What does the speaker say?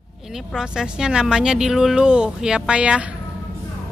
Ini prosesnya namanya diluluh ya Pak ya.